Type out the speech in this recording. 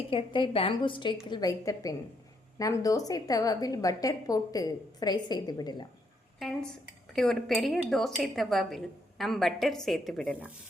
கேப்சிகத்தை bamboo ஸ்டிக்கில் வைத்த பின் நாம் தோசை தவாவில் பட்டர் போட்டு ஃப்ரை செய்து விடலாம். ஃப்ரெண்ட்ஸ், இப்படி ஒரு பெரிய தோசை தவாவில் நாம் பட்டர் சேர்த்து விடலாம்.